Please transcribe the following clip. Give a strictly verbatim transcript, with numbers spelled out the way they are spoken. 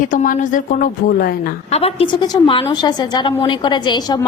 শিক্ষিত মানুষদের কোনো ভুল হয় না। আবার কিছু কিছু মানুষ আছে যারা মনে করে যে এইসব।